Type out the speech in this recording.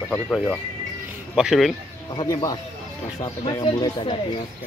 Tá pra aí, ó. Baixeiro ele? Passadinha baixa. Com a sapa, que é a muleta, a gatinha.